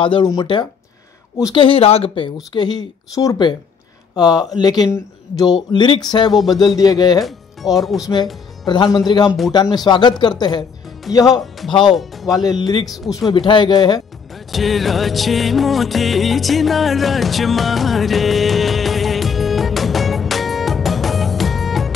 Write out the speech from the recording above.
बादल उमटिया, उसके ही राग पे, उसके ही सुर पे, लेकिन जो लिरिक्स है वो बदल दिए गए हैं और उसमें प्रधानमंत्री का हम भूटान में स्वागत करते हैं, यह भाव वाले लिरिक्स उसमें बिठाए गए हैं।